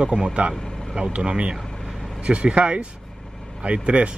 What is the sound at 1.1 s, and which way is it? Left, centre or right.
Speech, right.